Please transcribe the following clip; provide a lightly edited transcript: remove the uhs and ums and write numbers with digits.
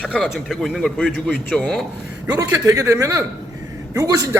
착화가 지금 되고 있는 걸 보여주고 있죠. 요렇게 되게 되면은 요것이 이제